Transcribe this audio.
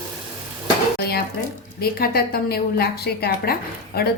અહીંયા આપણે દેખાતા જ તમને એવું લાગશે કે આપણા અડદ.